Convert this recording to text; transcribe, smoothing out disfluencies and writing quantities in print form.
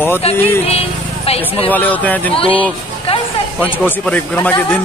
बहुत ही किस्मत वाले होते हैं जिनको पंचकोशी परिक्रमा के दिन।